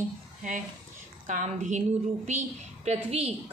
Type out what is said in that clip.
है। कामधेनु रूपी पृथ्वी।